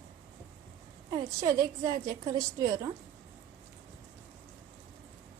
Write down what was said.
Evet, şöyle güzelce karıştırıyorum.